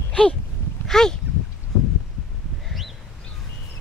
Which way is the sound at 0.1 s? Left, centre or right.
Left.